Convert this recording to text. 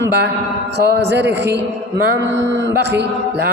বা খ জের খি মাম বাখি।